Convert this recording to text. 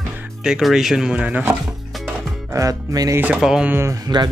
Decoration muna, no? At may naisip akong gagawin.